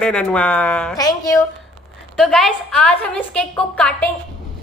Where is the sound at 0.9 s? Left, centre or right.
Centre.